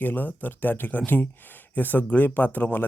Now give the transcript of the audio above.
केलं तर त्या ठिकाणी हे सगळे पात्र मला.